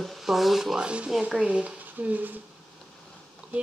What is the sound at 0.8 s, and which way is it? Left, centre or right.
Speech, centre.